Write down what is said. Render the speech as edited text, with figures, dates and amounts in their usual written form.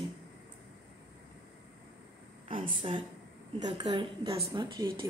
Answer: The girl does not read a